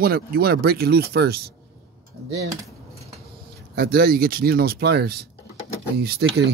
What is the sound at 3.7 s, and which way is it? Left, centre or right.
Speech, right.